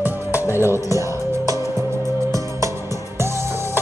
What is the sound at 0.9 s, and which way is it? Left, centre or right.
Music, right.